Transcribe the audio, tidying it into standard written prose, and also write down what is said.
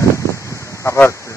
قررت.